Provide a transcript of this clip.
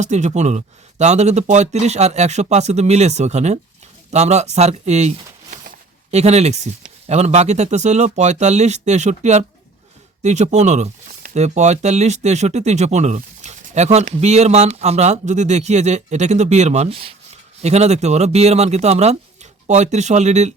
315। তো আমাদের কিন্তু 35 আর 105 কিন্তু মিলেছে ওখানে। তো আমরা স্যার এই এখানে লিখছি। এখন বাকি থাকতেছে হলো 45, 63 আর 315। তো 45, 63, 315। এখন বি এর মান আমরা যদি দেখি, যে এটা কিন্তু বি এর মান, এখানেও দেখতে পারো বি এর মান কিন্তু আমরা 35 অলরেডি।